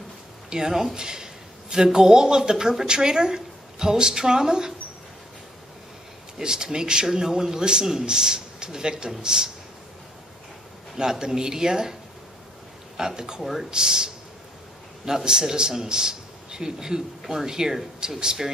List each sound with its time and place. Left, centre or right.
0.5 s a man's voice: centre
6.3 s a man's voice: right
11.0 s a man's voice: right
13.4 s speech: centre
13.7 s a man's voice: right